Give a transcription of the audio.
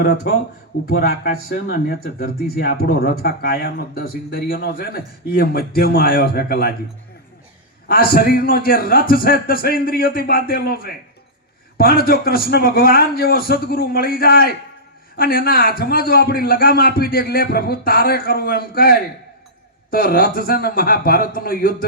રથો ઉપર આકાશ છે ને નીચે ધરતી છે. આપણો રથ આ કાયાનો 10 ઇન્દ્રિયનો છે ને, એ મધ્યમાં આવ્યો છે કલાજી. આ શરીરનો જે રથ છે 10 ઇન્દ્રિયોથી બાંધેલો છે. પણ જો કૃષ્ણ ભગવાન જેવો સદગુરુ મળી જાય અને એના હાથમાં જો આપણી લગામ આપી દે, લે પ્રભુ તારે કરવું એમ કહે, તો રથ છે ને મહાભારતનું યુદ્ધ.